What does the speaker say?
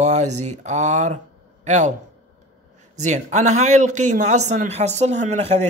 يوازي RL. زين، أنا هاي القيمة أصلا محصلها من أخذت.